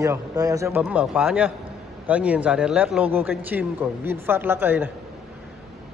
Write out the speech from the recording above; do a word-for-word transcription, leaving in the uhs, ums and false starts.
Nhiều. Đây em sẽ bấm mở khóa nhá. Các anh nhìn dải đèn led logo cánh chim của VinFast Lux A này.